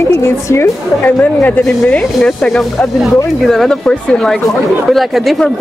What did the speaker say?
Thinking it's you, and then nkagera imbere ngasanga I've been going with another person, like with like a different.